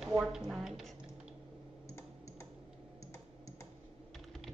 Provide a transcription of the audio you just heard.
Fortnight.